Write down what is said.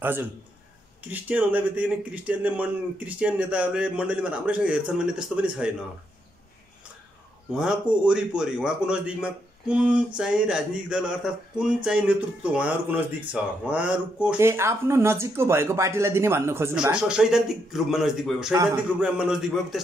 हजुर। क्रिस्चियन हुँदा बित्तिकै नै क्रिस्चियन नेताहरूले मण्डलीमा राम्रैसँग हेर्छन् भन्ने त्यस्तो पनि छैन। उहाँको वरिपरि उहाँको नजदिकमा कुन चाहिँ राजनीतिक दल अर्थात् कुन चाहिँ नेतृत्व उहाँहरूको नजदिक छ, उहाँहरूको ए आफ्नो नजिकको भएको पार्टीलाई दिने भन्न खोज्नु भएको, सैद्धान्तिक रूपमा नजदिक भएको, सैद्धान्तिक रूपमा नजदिक भएको।